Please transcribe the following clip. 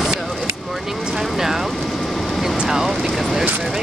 So it's morning time now. You can tell because they're serving.